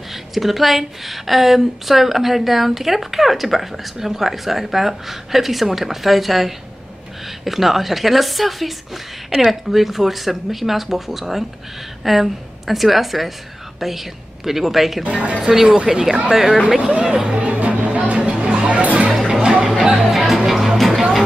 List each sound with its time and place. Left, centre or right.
0.1 s a woman's voice: centre
15.0 s a woman's voice: right
15.5 s a woman's voice: centre
17.4 s music: right
18.4 s music: right
18.8 s music: right
20.0 s music: centre